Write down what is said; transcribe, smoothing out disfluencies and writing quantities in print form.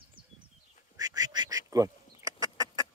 Go on.